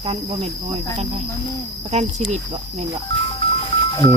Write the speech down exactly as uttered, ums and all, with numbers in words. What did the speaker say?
กันบ่แม่นบ่แม่นประกันภัย ประกันชีวิตบ่แม่นบ่ อื